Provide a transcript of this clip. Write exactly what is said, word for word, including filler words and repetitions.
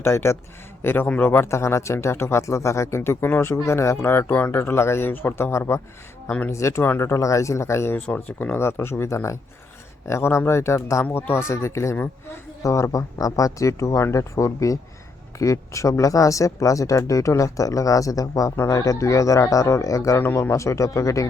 এটা এরকম রবার থাকা না, চেনটা একটু পাতলা থাকে, কিন্তু কোনো অসুবিধা নেই, আপনারা টু হান্ড্রেডও লাগাই ইউজ করতে পারবা। আমি নিজে টু হান্ড্রেডও লাগাইছি, লাগাই ইউজ করছি, কোনো তাত অসুবিধা নাই। এখন আমরা এটার দাম কত আছে দেখিলে তো পারবা। Apache two hundred four V kit সব লেখা আছে, প্লাস এটার ডেটও লেখা আছে। দেখবা আপনারা, এটা দুই হাজার আঠারোর এগারো নম্বর মাসে এটা প্যাকেটিং।